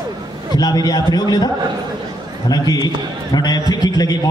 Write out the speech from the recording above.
खिलाफ एरिया प्रयोग लेदा, हालांकि नोडे फ्री किक लगी।